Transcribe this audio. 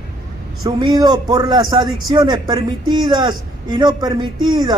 Sumido por las adicciones permitidas y no permitidas.